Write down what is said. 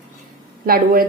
लाडू.